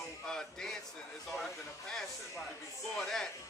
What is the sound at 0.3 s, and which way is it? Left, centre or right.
Music, centre.